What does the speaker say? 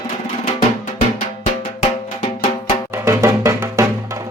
(no speech)